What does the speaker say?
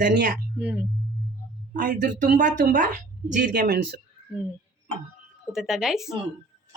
ಧನಿಯಾ. ಇದ್ರ ತುಂಬ ತುಂಬ ಜೀರಿಗೆ ಮೆಣಸು. ಗೊತ್ತಾಯ್ತಾ ಗೈಸ್? ಹ್ಞೂ.